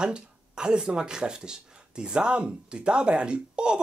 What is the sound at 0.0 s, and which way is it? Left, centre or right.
Speech, centre.